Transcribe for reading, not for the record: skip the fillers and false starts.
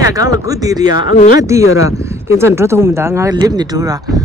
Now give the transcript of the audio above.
ཡ་སྒང་ལ་སྒུག་བསྡད་རེད་ཡ། ང་འདི་ཡོད་ར། ཁྱེད་ཚོ་འགྲོ་ཐུབ་མི་འདུག་ང་ལིབ་ནས་འགྲོ་ར།